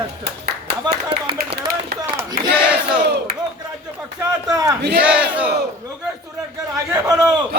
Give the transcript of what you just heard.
बाबासाहेब आंबेडकरांचा, लोकराज्य पक्षाचा. योगेश तुरटकर आगे बढ़ो.